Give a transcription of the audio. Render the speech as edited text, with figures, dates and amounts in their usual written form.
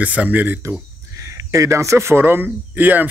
De Samuel Eto'o. Et dans ce forum, il y a un